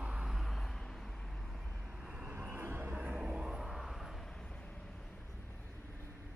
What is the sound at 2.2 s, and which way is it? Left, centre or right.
Vehicle, right.